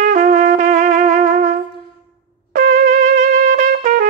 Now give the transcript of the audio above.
(no speech)